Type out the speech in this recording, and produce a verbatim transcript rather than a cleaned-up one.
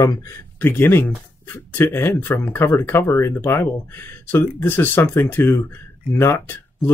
Beginning to end, from cover to cover in the Bible. So this is something to not